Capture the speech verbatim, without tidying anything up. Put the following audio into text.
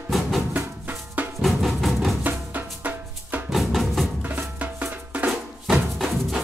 (no speech)